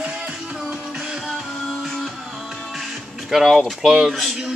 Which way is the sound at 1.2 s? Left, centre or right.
Centre.